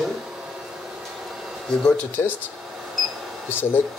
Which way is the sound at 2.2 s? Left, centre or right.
Left.